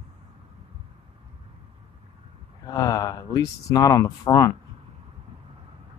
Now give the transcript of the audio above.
At least it's not on the front.